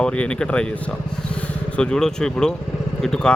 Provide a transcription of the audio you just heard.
Cover చేయడానికి try చేస్తాను. So చూడొచ్చు ఇప్పుడు ఇటు.